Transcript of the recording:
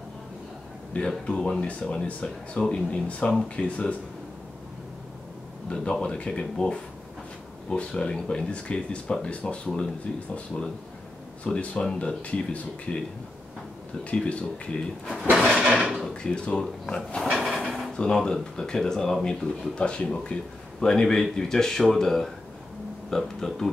They have two, one this side, one this side. So in some cases, the dog or the cat get both swelling, but in this case, this part is not swollen, you see, it's not swollen. So this one, the teeth is okay. The teeth is okay. Okay, so now the cat doesn't allow me to touch him, okay. But anyway, you just show the two.